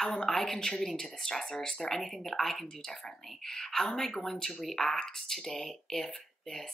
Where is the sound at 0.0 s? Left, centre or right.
Centre.